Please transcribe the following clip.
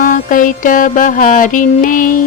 कैटभहारिण्यै।